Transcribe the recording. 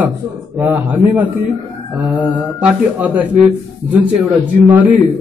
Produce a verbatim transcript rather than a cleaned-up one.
र हामीमाथि party अध्यक्षले जुन चाहिँ एउटा जिम्मेवारी।